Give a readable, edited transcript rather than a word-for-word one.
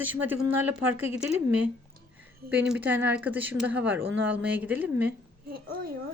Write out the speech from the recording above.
Hadi bunlarla parka gidelim mi? Benim bir tane arkadaşım daha var. Onu almaya gidelim mi? Olur.